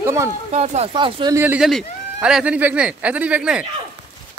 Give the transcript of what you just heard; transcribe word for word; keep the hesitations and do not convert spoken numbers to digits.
Come on, fast fast fast, जल्दी जल्दी जल्दी। अरे ऐसे नहीं फेंकने, ऐसे नहीं फेंकने।